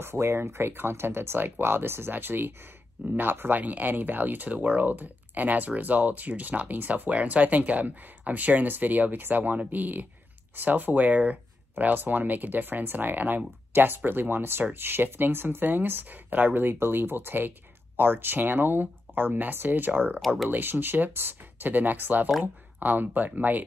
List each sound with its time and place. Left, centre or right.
0.0 s speech: right